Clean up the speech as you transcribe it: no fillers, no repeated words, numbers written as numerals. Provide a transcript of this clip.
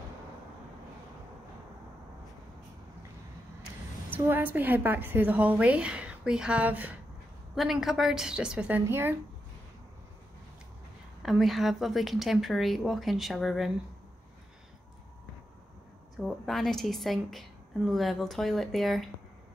So as we head back through the hallway, we have linen cupboard just within here, and we have lovely contemporary walk-in shower room. So vanity sink and low-level toilet there.